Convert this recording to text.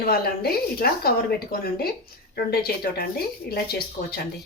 వాళ్ళండి ఇట్లా కవర్ పెట్టుకోనండి, రెండో చేతితోటండి ఇలా చేసుకోవచ్చండి.